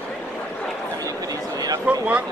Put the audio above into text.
I mean, you could easily.